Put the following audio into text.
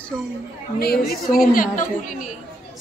ये सोमनाथ है।